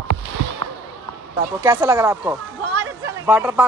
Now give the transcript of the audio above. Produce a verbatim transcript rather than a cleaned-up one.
आपको कैसा लग रहा है आपको बहुत अच्छा लग रहा है। Water park?